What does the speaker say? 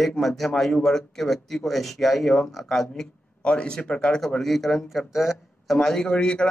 एक मध्यम आयु वर्ग के व्यक्ति को एशियाई एवं अकादमिक और इसी प्रकार का वर्गीकरण करता है। सामाजिक वर्गीकरण।